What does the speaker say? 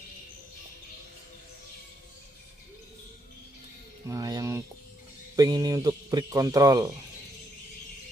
Nah, yang pink ini untuk brake control.